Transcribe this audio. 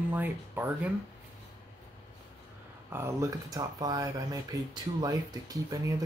Moonlight Bargain. Look at the top 5. I may pay 2 life to keep any of the